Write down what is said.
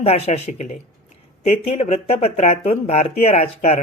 भाषा शिकले. तेथील वृत्तपत्रातून भारतीय राजकारण.